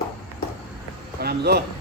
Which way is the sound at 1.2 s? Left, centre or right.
Right.